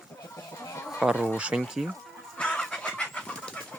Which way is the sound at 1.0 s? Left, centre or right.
Centre.